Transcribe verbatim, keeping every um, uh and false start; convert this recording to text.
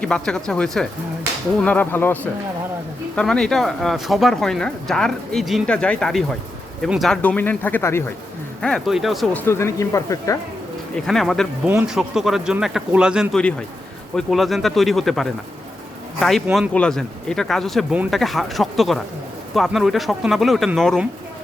কি বাচ্চা কাচ্চা হয়েছে? ও ওনারা ভালো আছে? তার মানে এটা আহ, সবার হয় না, যার এই জিনটা যায় তারই হয় এবং যার ডোমিনেন্ট থাকে তারই হয়। হ্যাঁ, তো এটা হচ্ছে অস্টিওজেনিক ইমপারফেক্টা। এখানে আমাদের বোন শক্ত করার জন্য একটা কোলাজেন তৈরি হয়, ওই কোলাজেনটা তৈরি হতে পারে না, type one collagen. এটার কাজ হচ্ছে বোনটাকে শক্ত করা। তো আপনার ওইটা শক্ত না বলে ওইটা নরম।